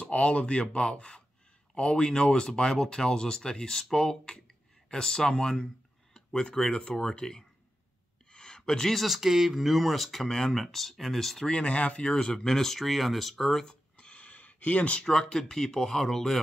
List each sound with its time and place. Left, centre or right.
0.1 s speech: left
6.1 s a sound: left
6.7 s speech: left
8.3 s a sound: left
8.9 s speech: centre
10.2 s speech: centre
10.5 s speech: centre
11.6 s speech: left
12.1 s speech: left
12.8 s speech: centre
13.9 s a sound: left
14.2 s a sound: left
15.0 s speech: left